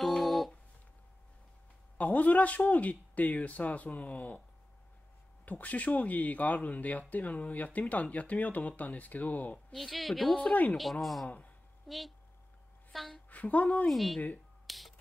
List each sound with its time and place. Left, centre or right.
0.0 s a sound: centre
2.0 s speech: left
5.4 s speech: left
9.8 s a woman's voice: centre
10.3 s speech: left
10.8 s a woman's voice: centre
11.2 s speech: left
11.9 s a woman's voice: centre
13.3 s speech: left
13.8 s a woman's voice: centre
14.7 s a sound: centre